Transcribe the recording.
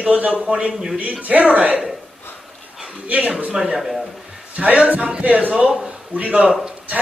의도적 혼입률이 제로라 해야 돼. 이 얘기는 무슨 말이냐면 자연 상태에서 우리가